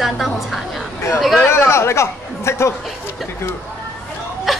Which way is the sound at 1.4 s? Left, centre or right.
Left.